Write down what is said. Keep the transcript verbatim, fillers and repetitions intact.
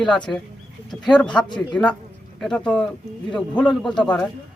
আছে। তো ফের ভাবছি কি না, এটা তো যদি ভুল বলতে পারে।